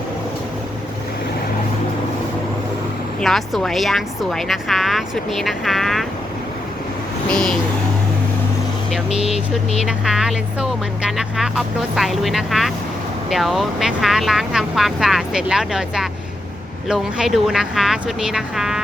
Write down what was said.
ล้อสวยยางสวยนะคะ ชุดนี้นะคะ นี่ เดี๋ยวมีชุดนี้นะคะเลนโซ่เหมือนกันนะคะออฟโรดสายลุยนะคะ เดี๋ยวแม่ค้าล้างทำความสะอาดเสร็จแล้วเดี๋ยวจะ ลงให้ดูนะคะ ชุดนี้นะคะ